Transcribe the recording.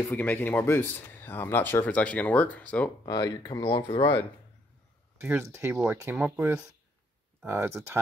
If we can make any more boost. I'm not sure if it's actually going to work, so you're coming along for the ride. So here's the table I came up with. It's a